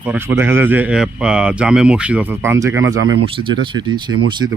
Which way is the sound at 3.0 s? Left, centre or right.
Right.